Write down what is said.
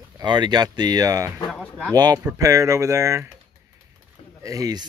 I already got the wall prepared over there. He's